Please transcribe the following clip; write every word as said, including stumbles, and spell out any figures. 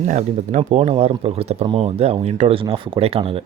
என்ன அப்படின்னு பார்த்தீங்கன்னா, போன வாரம் கொடுத்த ப்ரமோ வந்து அவங்க இன்ட்ரோடக்ஷன் ஆஃப் கொடைக்கானல்.